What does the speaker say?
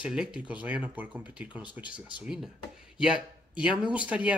Eléctricos vayan a poder competir con los coches de gasolina. Ya me gustaría.